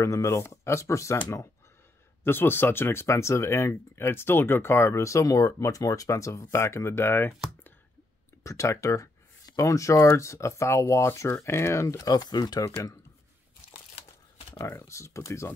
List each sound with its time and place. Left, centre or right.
0.0 s speech: left
2.2 s speech: left
8.5 s speech: left
12.1 s speech: left
12.6 s speech: left
14.6 s speech: left